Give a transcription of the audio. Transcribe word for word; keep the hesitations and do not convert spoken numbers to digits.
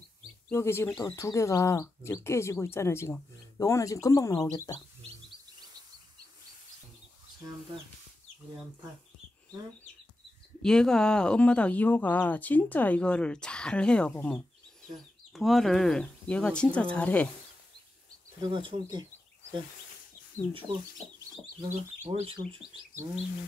여기 지금 또 두 개가 지금 깨지고 있잖아요, 지금. 요거는 지금 금방 나오겠다. 고생한다. 우리 암탉. 응? 얘가 엄마닭 이 호가 진짜 이거를 잘 해요, 보면. 자, 부화를 얘가 진짜 잘해. 들어가, 추운게. 자, 응. 추워. 들어가. 옳지, 옳지, 옳지. 응.